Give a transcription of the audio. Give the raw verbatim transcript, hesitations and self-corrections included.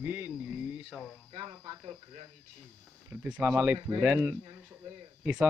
Ini iso. Kan pacul gerang siji. Berarti selama liburan iso.